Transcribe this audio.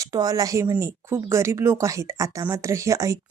Stall आहे म्हणे, खूप गरीब लोक आहेत. आता मात्र हे ऐकता.